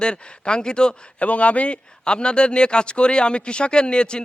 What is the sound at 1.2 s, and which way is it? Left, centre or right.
Speech, left.